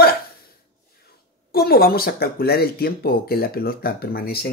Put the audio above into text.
Ahora, ¿cómo vamos a calcular el tiempo que la pelota permanece en